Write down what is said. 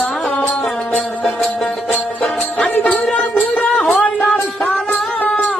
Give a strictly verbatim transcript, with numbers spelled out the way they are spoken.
আমি ঘুরে ঘুরে হইলাম সারা।